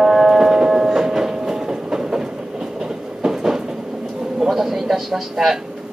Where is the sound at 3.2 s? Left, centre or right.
Centre.